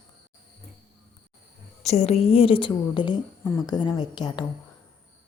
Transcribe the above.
ചെറിയൊരു ചൂടിൽ നമുക്കിങ്ങനെ വെക്കാം കേട്ടോ.